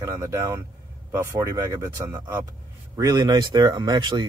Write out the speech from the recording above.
On the down, about 40 megabits on the up. Really nice there. I'm actually